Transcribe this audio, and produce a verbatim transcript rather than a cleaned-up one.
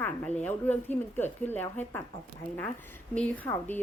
านมาแล้วเรื่องที่มันเกิดขึ้นแล้วให้ตัดออกไปนะ มีข่าวดี